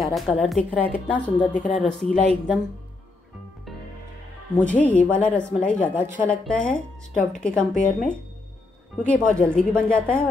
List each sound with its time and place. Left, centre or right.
0.0 s a woman's voice: centre
1.5 s speech: left
1.8 s a woman's voice: centre
4.6 s a woman's voice: centre